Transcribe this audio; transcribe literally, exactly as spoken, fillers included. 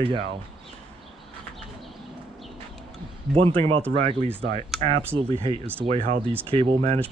Go. One thing about the Ragleys that I absolutely hate is the way how these cable management